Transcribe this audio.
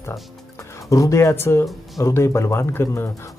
हृदय बलवान करणं.